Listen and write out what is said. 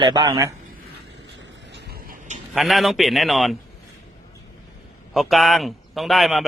อะไรบ้างนะ คันหน้าต้องเปลี่ยนแน่นอน พอกลางต้องได้มา